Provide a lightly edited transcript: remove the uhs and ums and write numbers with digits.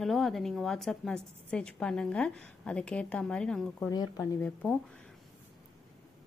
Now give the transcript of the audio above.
அதை நீங்கள் WhatsApp message பண்ணுங்கள். அதுக்கேற்ற மாதிரி நாங்கள் கொரியர் பண்ணி வைப்போம்.